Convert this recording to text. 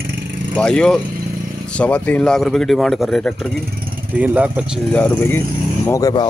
भाइयों 3.25 लाख रुपए की डिमांड कर रहे हैं ट्रैक्टर की, 3,25,000 रुपये की। मौके पर।